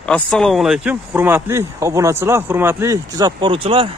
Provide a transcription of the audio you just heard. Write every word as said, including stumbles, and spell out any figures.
Assalomu alaykum, hurmatli obunachilar, hurmatli kuzatib boruvchilar.